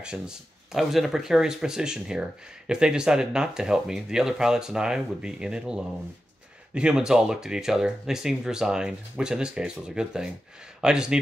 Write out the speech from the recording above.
Actions. I was in a precarious position here. If they decided not to help me, the other pilots and I would be in it alone. The humans all looked at each other. They seemed resigned, which in this case was a good thing. I just needed